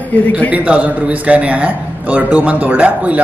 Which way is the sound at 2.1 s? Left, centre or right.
Centre.